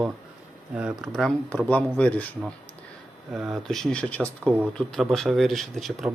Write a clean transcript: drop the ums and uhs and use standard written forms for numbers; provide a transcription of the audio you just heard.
Проблему вирішено. Точніше, частково. Тут треба ще вирішити, чи проблема.